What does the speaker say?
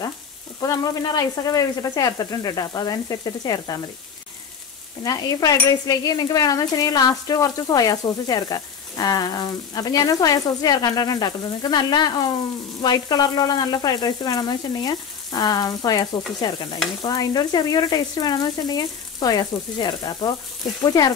ഉപ്പ് നമ്മൾ പിന്നെ റൈസൊക്കെ വേവിച്ചപ്പോൾ ചേർത്തിട്ടുണ്ട് കേട്ടോ. അപ്പോൾ അതനുസരിച്ചിട്ട് ചേർത്താൽ മതി. പിന്നെ ഈ ഫ്രൈഡ് റൈസിലേക്ക് നിങ്ങൾക്ക് വേണമെന്ന് വെച്ചിട്ടുണ്ടെങ്കിൽ ലാസ്റ്റ് കുറച്ച് സോയാ സോസ് ചേർക്കാം. അപ്പം ഞാൻ സോയാ സോസ് ചേർക്കാണ്ടാണ് ഉണ്ടാക്കുന്നത്. നിങ്ങൾക്ക് നല്ല വൈറ്റ് കളറിലുള്ള നല്ല ഫ്രൈഡ് റൈസ് വേണമെന്ന് വെച്ചിട്ടുണ്ടെങ്കിൽ സോയാ സോസ് ചേർക്കണ്ട. ഇനിയിപ്പോൾ അതിന്റെ ഒരു ചെറിയൊരു ടേസ്റ്റ് വേണമെന്ന് വെച്ചിട്ടുണ്ടെങ്കിൽ സോയാ സോസ് ചേർക്കാം. അപ്പോൾ ഉപ്പ് ചേർത്ത്.